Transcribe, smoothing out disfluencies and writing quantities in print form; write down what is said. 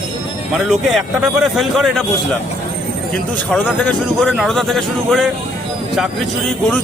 মানে লোকে একটা ব্যাপারে ফেল করে এটা বুঝলাম, কিন্তু সারদা থেকে শুরু করে নারদা থেকে শুরু করে চাকরি চুরি, গরু।